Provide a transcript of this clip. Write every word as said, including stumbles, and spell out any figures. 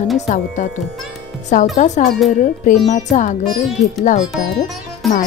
सावता तो. सावता सागर प्रेमाचा आगर घेतला अवतार. माळ.